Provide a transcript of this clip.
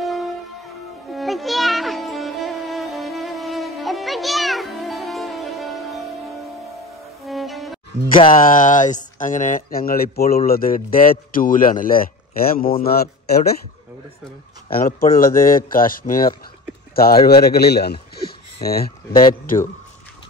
Guys, അങ്ങനെ ഞങ്ങൾ ഇപ്പോൾ ഉള്ളത് ഡേ 2-ലാണ് അല്ലേ? മൂന്നാർ എവിടെ? ഞങ്ങളിപ്പോൾ ഉള്ളത് കാശ്മീർ താഴ്വരകളിലാണ്. ഡേ 2.